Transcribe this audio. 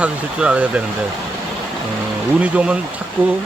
찾으실 줄 알아야 되는데, 운이 좋으면 찾고.